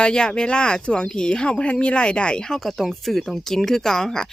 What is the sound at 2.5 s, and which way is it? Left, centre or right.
Speech, centre.